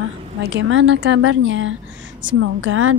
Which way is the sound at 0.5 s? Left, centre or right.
Right.